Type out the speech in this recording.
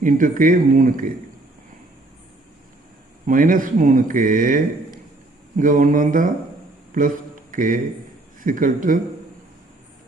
Into k 3 K minus 3 K, இங்கே ஒன்று வந்தால் plus K is equal to.